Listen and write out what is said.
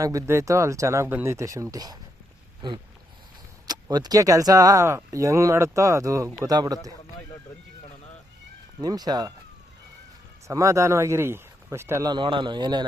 ಚೆನ್ನಾಗಿ ಬಿದ್ದೈತೋ ಅಲ್ಲಿ ಚೆನ್ನಾಗಿ ಬಂದೈತೆ ಶುಂಠಿ. ಅದಕ್ಕೆ ಕೆಲಸ ಹೆಂಗೆ ಮಾಡುತ್ತೋ ಅದು ಗೊತ್ತಾಗ್ಬಿಡುತ್ತೆ. ನಿಮಿಷ ಸಮಾಧಾನವಾಗಿರಿ, ಫಸ್ಟೆಲ್ಲ ನೋಡೋಣ ಏನೇನು.